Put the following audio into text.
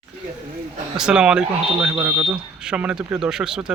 আসসালামু আলাইকুম রহমতুল্লাহি বারাকাতু। সম্মানিত প্রিয় দর্শক শ্রোতা।